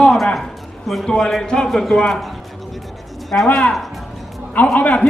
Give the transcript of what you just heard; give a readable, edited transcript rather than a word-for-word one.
อบนะส่วนตัวเลยชอบส่วนตัว แต่ว่า เอาแบบที่